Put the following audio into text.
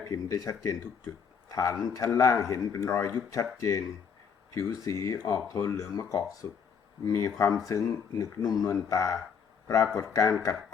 พิมพ์ได้ชัดเจนทุกจุด ฐานชั้นล่างเห็นเป็นรอยยุบชัดเจน ผิวสีออกโทนเหลืองมะกอกสุก มีความซึ้งหนึกนุ่มนวลตา ปรากฏการกัด